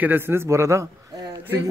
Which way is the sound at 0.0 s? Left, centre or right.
Right.